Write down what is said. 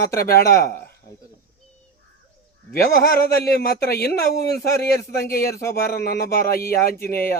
ಮಾತ್ರ ಬೇಡ. ವ್ಯವಹಾರದಲ್ಲಿ ಮಾತ್ರ ಇನ್ನ ಹೂವಿನ ಸಾರು ಏರಿಸಿದಂಗೆ ಏರಿಸೋ ಬಾರ ನನ್ನ ಬಾರ ಈ ಆಂಜನೇಯ.